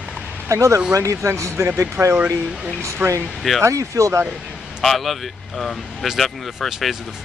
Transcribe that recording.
I know that run defense has been a big priority in spring. Yeah. How do you feel about it? I love it. That's definitely the first phase of the